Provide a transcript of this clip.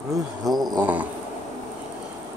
What the hell?